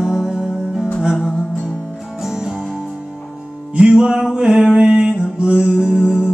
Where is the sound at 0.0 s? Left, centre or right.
Centre.